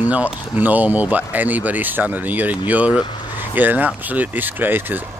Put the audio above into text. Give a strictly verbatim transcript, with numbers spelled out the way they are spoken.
Not normal by anybody's standard, and you're in Europe. You're an absolute disgrace, because